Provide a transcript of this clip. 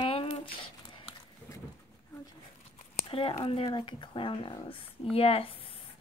I'll just put it on there like a clown nose. Yes.